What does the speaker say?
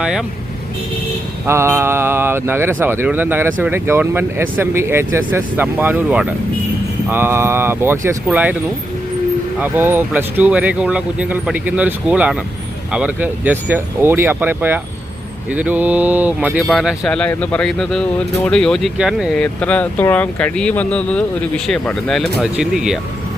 നഗരസഭ, തിരുവനന്തപുരം നഗരസഭയുടെ government SMB HSS Thampanoor ward boys സ്കൂളായിരുന്നു. അപ്പോൾ +2 വരെയൊക്കെ ഉള്ള കുഞ്ഞുങ്ങൾ പഠിക്കുന്ന ഒരു സ്കൂളാണ്. അവർക്ക് ജസ്റ്റ് ഓടി അപ്പുറം പോയ ഇതൊരു മദ്യപാനശാല എന്ന് പറയുന്നതിനോട് യോജിക്കാൻ എത്രത്തോളം കഴിയുമെന്നത് ഒരു വിഷയമാണ്. എന്തായാലും അത് ചിന്തിക്കുക.